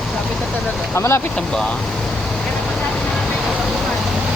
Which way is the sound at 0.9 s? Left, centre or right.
Left.